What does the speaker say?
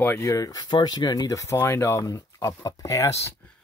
But first you're going to need to find a pass.